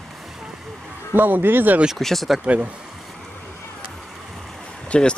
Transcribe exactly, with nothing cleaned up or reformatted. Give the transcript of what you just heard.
Маму бери за ручку, сейчас я так пройду. Интересно.